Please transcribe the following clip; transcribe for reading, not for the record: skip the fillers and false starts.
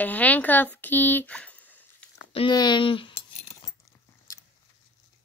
A handcuff key, and then.